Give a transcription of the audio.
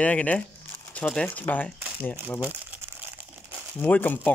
គេនេះឈុតទេច្បាស់នេះមើលមើលមួយកំប៉ុង។